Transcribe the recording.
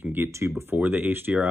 Can get to before the HDR.